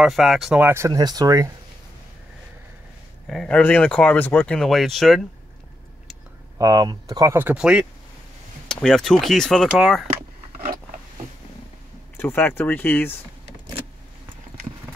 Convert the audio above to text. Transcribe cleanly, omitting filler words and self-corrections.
Carfax, no accident history. Okay, everything in the car is working the way it should. The car comes complete. We have two keys for the car, two factory keys.